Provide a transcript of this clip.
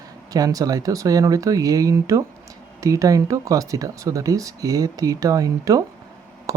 Cancel ಆಯಿತು. So ಏನು ಉಳಿತು? A into theta into cos theta. So that is a theta into.